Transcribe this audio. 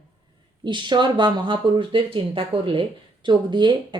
ঈশ্বর বা মহাপুরুষদের চিন্তা করলে চোখ দিয়ে।